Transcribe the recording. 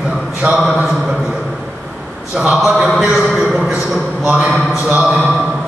था, पेशाब करना शुरू कर दिया। सहाबा जपटे उसके ऊपर किसको मारे, सजा दें।